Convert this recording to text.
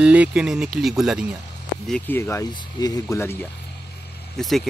लेकिन ये निकली गुलरियाँ। देखिए गाइस, ये है गुलरिया, इसे।